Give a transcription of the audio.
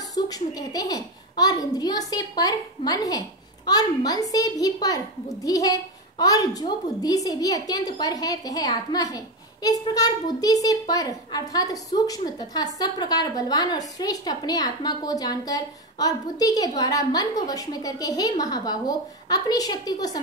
सूक्ष्म कहते हैं, और इंद्रियों से पर मन है, और मन से भी पर बुद्धि है, और जो बुद्धि से भी अत्यंत पर है वह आत्मा है। इस प्रकार बुद्धि से पर अर्थात सूक्ष्म तथा सब प्रकार बलवान और श्रेष्ठ अपने आत्मा को जानकर और बुद्धि के द्वारा मन को वश में करके हे महाबाहो अपनी शक्ति को।